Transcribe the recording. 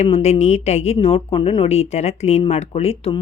ಮುಂದೆ ನೀಟಾಗಿ ನೋಡಿಕೊಂಡು ನೋಡಿ ಈ ಥರ ಕ್ಲೀನ್ ಮಾಡ್ಕೊಳ್ಳಿ. ತುಂಬ.